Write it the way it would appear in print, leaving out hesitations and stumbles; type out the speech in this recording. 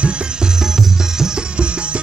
(no speech)